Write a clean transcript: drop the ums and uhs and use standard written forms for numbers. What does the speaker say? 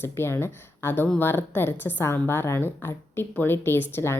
റെസിപ്പിയാണ്. അതും വറുത്തരച്ച സാമ്പാറാണ്. അടിപൊളി ടേസ്റ്റിലാണ്.